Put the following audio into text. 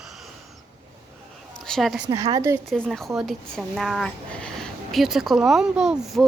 Ще раз нагадую, це знаходиться на П'яцца Коломбо в